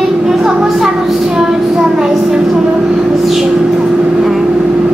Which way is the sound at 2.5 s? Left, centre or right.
Right.